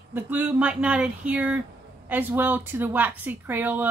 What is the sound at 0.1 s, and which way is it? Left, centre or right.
A woman's voice, right.